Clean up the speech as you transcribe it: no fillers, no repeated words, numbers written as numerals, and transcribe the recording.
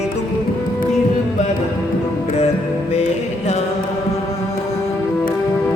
திருப்பரங்குன்ற வேலா.